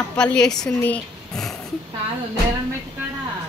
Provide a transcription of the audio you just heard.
అప్పాలు చేస్తుంది. కాదు, నేరం పెట్టి కాడ.